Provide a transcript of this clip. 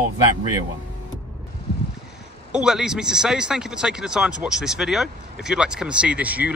Of that rear one. All that leaves me to say is thank you for taking the time to watch this video. If you'd like to come and see this